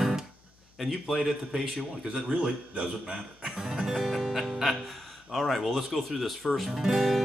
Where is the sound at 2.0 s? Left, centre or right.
Right.